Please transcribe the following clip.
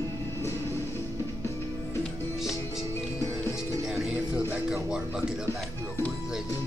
Alright, let's go down here, fill back our water bucket up back real quick, ladies and